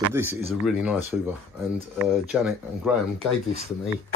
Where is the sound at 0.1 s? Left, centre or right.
Centre.